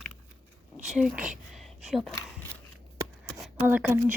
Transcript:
Çek yapın. Valla karınca.